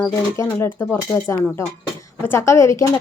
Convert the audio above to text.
വേവിക്കാനുള്ള എടുത്ത് പുറത്ത് വെച്ചാണ് കേട്ടോ. അപ്പോൾ ചക്ക വേവിക്കാൻ.